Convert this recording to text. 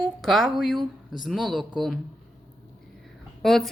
Кавою з молоком. Оце.